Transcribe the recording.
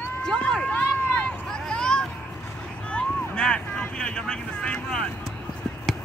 George! Matt, Sophia, you're making the same run.